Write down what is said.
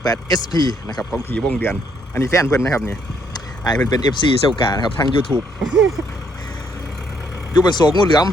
8 SP นะครับของผีวงเดือน อันนี้แฟนเพิ่นนะครับนี่ ไอเพิ่นเป็น FC เซลกานะครับทาง YouTube อยู่บนโศกงูเหลือม